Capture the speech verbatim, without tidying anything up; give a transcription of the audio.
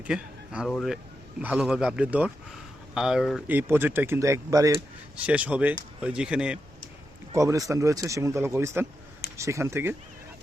আর ওর ভালোভাবে আপডেট দেওয়ার। আর এই প্রজেক্টটা কিন্তু একবারে শেষ হবে ওই যেখানে কবরস্থান রয়েছে, শিমুলতলা কবরস্থান, সেখান থেকে।